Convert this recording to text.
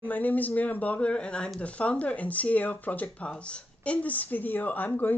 My name is Miriam Bogler and I'm the founder and CEO of Project Pals. In this video, I'm going